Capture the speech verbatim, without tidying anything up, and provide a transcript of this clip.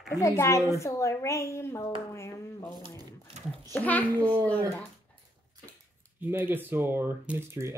It's a dinosaur rainbow, rainbow, rainbow. Junior Megasaur mystery.